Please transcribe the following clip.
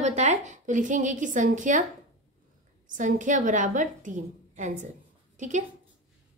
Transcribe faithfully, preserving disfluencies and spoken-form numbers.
बताएं तो लिखेंगे कि संख्या संख्या बराबर तीन, आंसर, ठीक है।